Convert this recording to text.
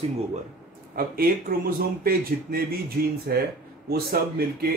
Over. अब एक chromosome पे जितने भी जीन्स है वो सब मिलके।